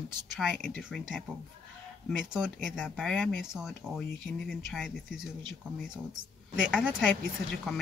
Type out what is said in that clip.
Try a different type of method, either barrier method, or you can even try the physiological methods. The other type is surgical.